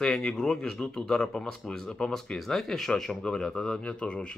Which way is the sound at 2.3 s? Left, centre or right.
Centre.